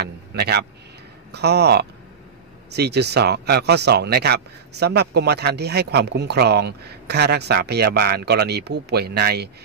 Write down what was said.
นะครับ ข้อ 4.2 ข้อ 2 นะครับสำหรับกรมธรรม์ที่ให้ความคุ้มครอง ค่ารักษาพยาบาลกรณีผู้ป่วยใน